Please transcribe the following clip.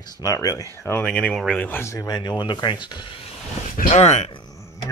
Not really. I don't think anyone really likes these manual window cranks. Alright.